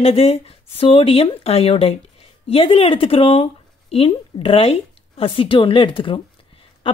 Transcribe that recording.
என்னது? Sodium iodide. எதில் எடுத்துக்கிறோம்? இன் ட்ரை அசிட்டோனில் எடுத்துக்கிறோம்.